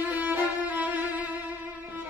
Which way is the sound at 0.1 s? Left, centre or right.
Right.